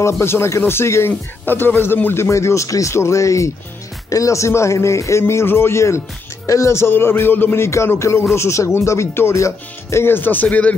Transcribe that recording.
Las personas que nos siguen a través de Multimedios Cristo Rey. En las imágenes, Emil Roger, el lanzador abridor dominicano que logró su segunda victoria en esta Serie del